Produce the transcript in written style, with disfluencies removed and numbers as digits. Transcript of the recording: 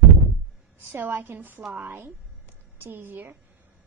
So I can fly. It's easier.